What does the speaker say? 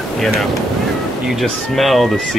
You know, you just smell the